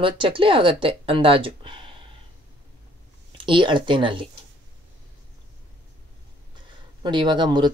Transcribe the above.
40 ಚಕ್ಲಿ ಆಗುತ್ತೆ ಅಂದಾಜು ಈ ಅಳತೆನಲ್ಲಿ. ನೋಡಿ, ಇವಾಗ.